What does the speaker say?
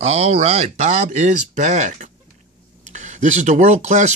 All right, Bob is back. This is the World Class